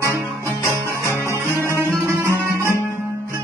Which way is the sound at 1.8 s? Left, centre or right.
Right.